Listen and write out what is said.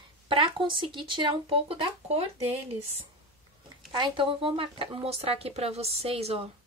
Pra conseguir tirar um pouco da cor deles, tá? Então, eu vou mostrar aqui pra vocês, ó.